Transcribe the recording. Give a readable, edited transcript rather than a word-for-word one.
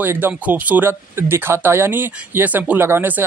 एकदम खूबसूरत दिखाता है। यानी ये शैम्पू लगाने से।